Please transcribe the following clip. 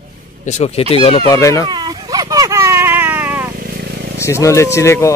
यसको खेती गर्नु पर्दैन। सिस्नोले चिलेको।